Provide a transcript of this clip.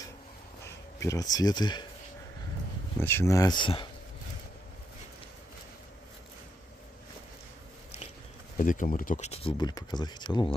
Первоцветы начинаются. А где комары только что тут были, показать хотел. Ну